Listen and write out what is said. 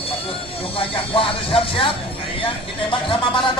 Joko Jakwa harus siap-siap. Iya, ditembak sama Maradona.